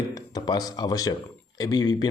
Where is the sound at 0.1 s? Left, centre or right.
Centre.